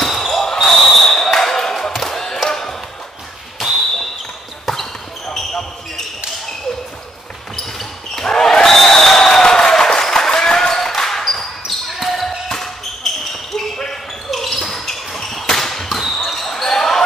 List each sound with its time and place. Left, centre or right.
0.0 s basketball bounce: centre
3.6 s basketball bounce: centre
8.2 s basketball bounce: centre
8.7 s a sound: centre
9.2 s a sound: left
11.0 s basketball bounce: centre
14.3 s basketball bounce: centre